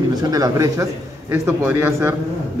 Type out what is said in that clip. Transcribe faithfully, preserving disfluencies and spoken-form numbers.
Disminución de las brechas. Esto podría ser.